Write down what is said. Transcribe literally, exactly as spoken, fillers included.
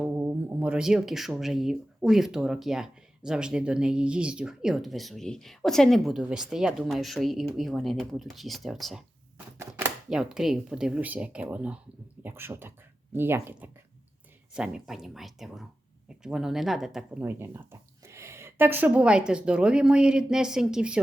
У, у морозилки, що вже їй у вівторок я завжди до неї їздю і одвезу їй. Оце не буду вести. Я думаю, що і, і вони не будуть їсти оце. Я відкрию, подивлюся, яке воно, якщо так, ніяке так. Самі понімаєте воно. Як воно не треба, так воно і не треба. Так що бувайте здорові, мої ріднесенькі, все.